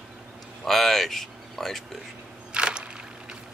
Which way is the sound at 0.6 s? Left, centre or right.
Centre.